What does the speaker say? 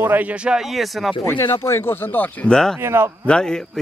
Ori aici așa, iese înapoi. Vine înapoi în gol, se întoarce. Da? Da,